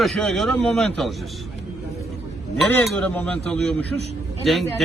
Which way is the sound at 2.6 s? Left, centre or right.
Centre.